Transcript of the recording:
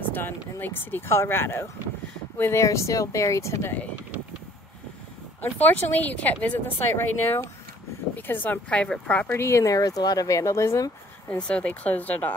Done in Lake City, Colorado, where they are still buried today. Unfortunately, you can't visit the site right now because it's on private property and there was a lot of vandalism, and so they closed it off.